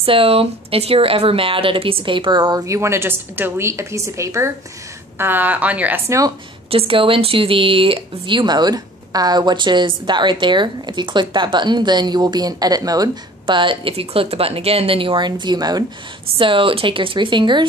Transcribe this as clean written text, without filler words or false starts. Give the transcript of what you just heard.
So if you're ever mad at a piece of paper, or if you want to just delete a piece of paper on your SNote, just go into the view mode, which is that right there. If you click that button, then you will be in edit mode. But if you click the button again, then you are in view mode. So take your three fingers.